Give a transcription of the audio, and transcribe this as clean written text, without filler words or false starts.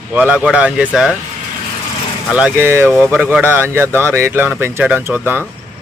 ఓలా కూడా ఆన్ చేసా, అలాగే ఊబర్ కూడా ఆన్ చేద్దాం. రేట్లు ఏమైనా పెంచాడని చూద్దాం.